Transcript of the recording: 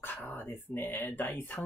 からはですね、第3